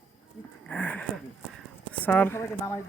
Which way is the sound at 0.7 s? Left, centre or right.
Centre.